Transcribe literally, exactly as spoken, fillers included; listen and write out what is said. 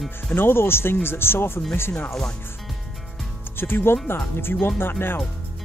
And all those things that so often missing out of life. So if you want that, and if you want that now,